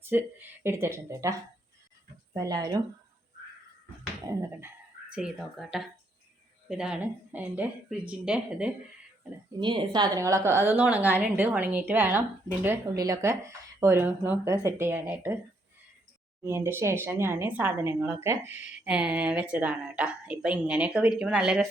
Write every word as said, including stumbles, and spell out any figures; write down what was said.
എടുത്തിട്ടുണ്ട് കേട്ടോ. അപ്പോൾ എല്ലാവരും എന്താ ചെയ്ത് നോക്കാം കേട്ടോ. ഇതാണ് എന്റെ ഫ്രിഡ്ജിന്റെ ഇത്. ഇനി സാധനങ്ങളൊക്കെ അതൊന്ന് ഉണങ്ങാനുണ്ട്. ഉണങ്ങിയിട്ട് വേണം ഇതിന്റെ ഉള്ളിലൊക്കെ ഓരോന്നൊക്കെ സെറ്റ് ചെയ്യാനായിട്ട്. അതിന്റെ ശേഷം ഞാൻ സാധനങ്ങളൊക്കെ വെച്ചതാണ് കേട്ടോ. ഇപ്പം ഇങ്ങനെയൊക്കെ വിരിക്കുമ്പോൾ നല്ല രസം.